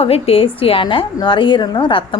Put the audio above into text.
ரொம்பவே டேஸ்டியான நுரையீரலும் ரத்தம்.